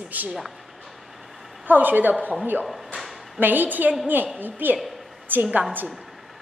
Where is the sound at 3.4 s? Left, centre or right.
Right.